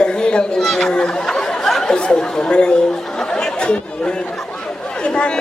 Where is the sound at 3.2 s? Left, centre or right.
Left.